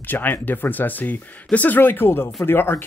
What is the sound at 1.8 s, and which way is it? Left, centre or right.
Speech, left.